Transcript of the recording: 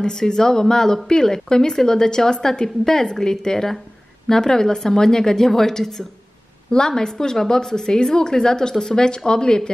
Su i za ovo malo pile koje je mislilo da će ostati bez glitera. Napravila sam od njega djevojčicu. Lama i Spužva Bob su se izvukli zato što su već oblijepljeni.